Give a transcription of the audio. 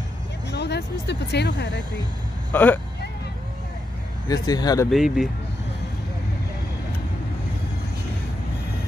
No, that's Mr. Potato Head, I think. I guess they had a baby.